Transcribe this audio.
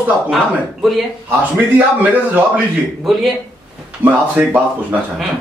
आपको ना मैं बोलिए। हाशमी जी, आप मेरे से जवाब लीजिए। बोलिए। मैं आपसे एक बात पूछना चाहता हूँ।